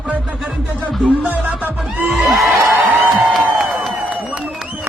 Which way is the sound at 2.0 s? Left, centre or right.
Centre.